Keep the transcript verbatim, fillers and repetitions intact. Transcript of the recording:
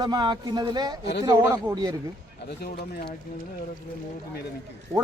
ஆக்கினதுல எத்தனை ஓடக்கூடிய இருக்கு? அரசு உடைமை ஆக்கினதுல ஏறக்குறைய நூறுக்கு மேலே நிற்குது.